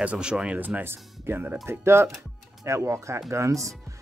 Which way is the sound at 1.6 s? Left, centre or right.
Right.